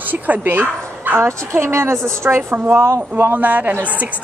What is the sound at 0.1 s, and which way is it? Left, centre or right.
Speech, right.